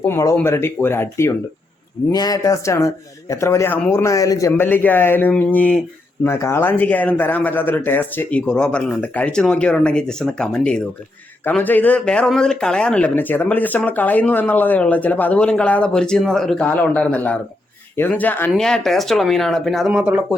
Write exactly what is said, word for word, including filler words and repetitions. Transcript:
ഉപ്പും മുളകും പുരട്ടി ഒരട്ടിയുണ്ട്. അന്യായ ടേസ്റ്റാണ്. എത്ര വലിയ ഹമൂറിനായാലും ചെമ്പല്ലിക്കായാലും ഇനി ന- കാളാഞ്ചിക്കായാലും തരാൻ പറ്റാത്തൊരു ടേസ്റ്റ് ഈ കുറുവാപ്പരലിനുണ്ട്. കഴിച്ചു നോക്കിയവരുണ്ടെങ്കിൽ ജസ്റ്റ് ഒന്ന് കമൻറ്റ് ചെയ്ത് നോക്ക്. കാരണം വെച്ചാൽ ഇത് വേറെ ഒന്നും ഇതിൽ കളയാനില്ല. പിന്നെ ചെതമ്പലി ജസ്റ്റ് നമ്മൾ കളയുന്നു എന്നുള്ളതേ ഉള്ളൂ. ചിലപ്പോൾ അതുപോലും കളയാതെ പൊരിച്ചിരുന്ന ഒരു കാലം ഉണ്ടായിരുന്നു എല്ലാവർക്കും. ഇതെന്ന് വെച്ചാൽ അന്യായ ടേസ്റ്റുള്ള മീനാണ്. പിന്നെ അത് മാത്രമല്ല.